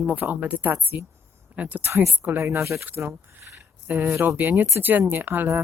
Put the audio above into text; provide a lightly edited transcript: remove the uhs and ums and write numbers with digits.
Mowa o medytacji, to to jest kolejna rzecz, którą robię. Nie codziennie, ale